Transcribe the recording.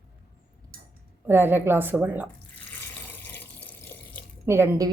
ഒരു അര ഗ്ലാസ് വെള്ളം. ഇനി 2.